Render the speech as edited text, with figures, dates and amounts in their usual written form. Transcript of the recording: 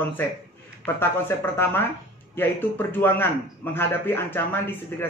Konsep. Peta konsep pertama yaitu perjuangan menghadapi ancaman disintegrasi.